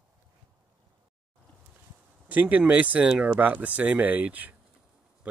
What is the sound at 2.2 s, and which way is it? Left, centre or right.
Speech, right.